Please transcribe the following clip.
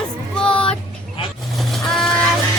Boat আর।